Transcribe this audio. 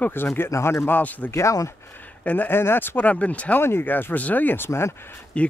Because I'm getting 100 miles to the gallon. And that's what I've been telling you guys, resilience, man. You